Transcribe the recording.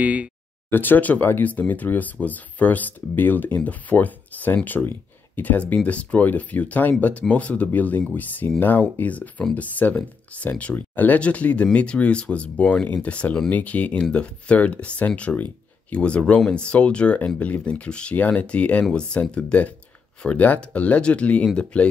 The Church of Agios Demetrios was first built in the 4th century. It has been destroyed a few times, but most of the building we see now is from the 7th century. Allegedly, Demetrius was born in Thessaloniki in the 3rd century. He was a Roman soldier and believed in Christianity and was sent to death for that, allegedly in the place.